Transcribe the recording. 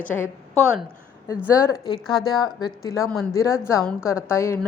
आहेत. पण जर एखाद्या व्यक्तीला मंदिरात जाऊन करता येणं.